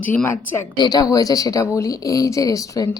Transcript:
ঝিমাচ্ছে। যেটা হয়েছে সেটা বলি, এই যে রেস্টুরেন্ট।